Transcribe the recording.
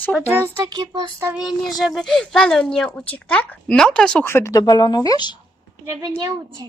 Bo to jest takie postawienie, żeby balon nie uciekł, tak? No, to jest uchwyt do balonu, wiesz? Żeby nie uciekł.